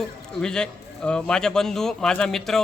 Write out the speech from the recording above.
विजय माझ्या बंधू, माझा मित्र.